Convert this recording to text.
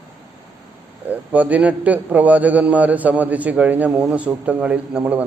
18 പ്രവാചകന്മാരെ സംബന്ധിച്ച് കഴിഞ്ഞ 3 സൂക്തങ്ങളിൽ നമ്മൾ